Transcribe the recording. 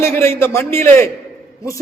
இந்த மண்ணிலே.